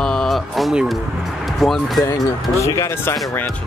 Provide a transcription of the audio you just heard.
Only one thing. She got a side of ranch.